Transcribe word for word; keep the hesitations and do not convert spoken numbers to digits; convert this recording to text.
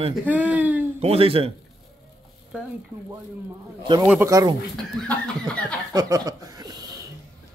¿Cómo se dice? Thank you very much. Ya me voy para el carro.